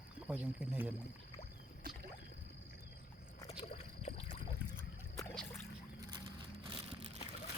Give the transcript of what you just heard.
ก็ยังขึ้นให้เห็น